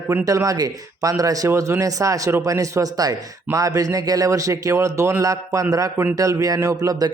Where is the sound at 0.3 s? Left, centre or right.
Right.